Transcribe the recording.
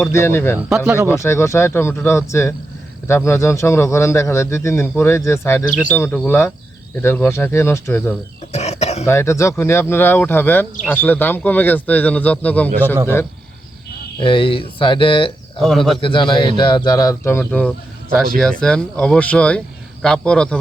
দিয়ে নেবেন, পাতলা কাপড়। কষায় কষায় টমেটোটা হচ্ছে, এটা আপনারা যখন সংগ্রহ করেন দেখা যায় 2-3 দিন পরে যে সাইডের যে টমেটোগুলা এটার ঘষা খেয়ে নষ্ট হয়ে যাবে। বা এটা যখনই আপনারা উঠাবেন, আসলে দাম কমে গেছে তো এই জন্য যত্ন কম কৃষকদের। এই সাইডে আপনাদেরকে জানাই, এটা যারা টমেটো চাষি আছেন অবশ্যই কাপড় অথবা।